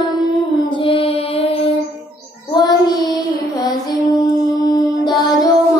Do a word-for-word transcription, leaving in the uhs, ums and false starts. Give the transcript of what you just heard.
समझे, वही है जिंदा जो।